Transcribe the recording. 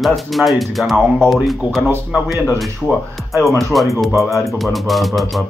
Last night kana wanga uriko, kana usina kuenda zveshuwa, aiwa, mashuwa ariko aripo pano.